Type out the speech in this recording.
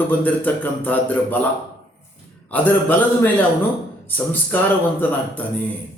ಬಂದಿರತಕ್ಕಂಥದ್ರ ಬಲ, ಅದರ ಬಲದ ಮೇಲೆ ಅವನು ಸಂಸ್ಕಾರವಂತನಾಗ್ತಾನೆ.